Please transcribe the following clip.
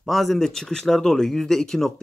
Bazen de çıkışlarda oluyor. %2.